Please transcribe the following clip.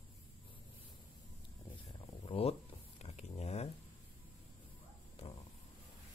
Ini saya urut kakinya. Tuh.